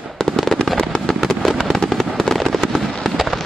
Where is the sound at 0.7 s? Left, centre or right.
Left.